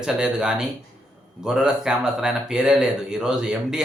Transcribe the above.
లేదు కానీ గొర్రెల స్కామ్లో అసలు ఆయన పేరే లేదు. ఈరోజు ఎండి.